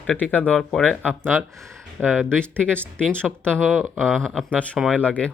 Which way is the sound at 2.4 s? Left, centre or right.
Left.